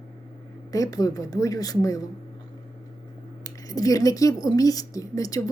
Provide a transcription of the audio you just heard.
Теплою водою з милом. Двірників у місті на цю